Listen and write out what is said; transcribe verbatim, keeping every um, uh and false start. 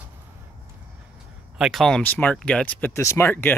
I call them smart guts, but the smart guts.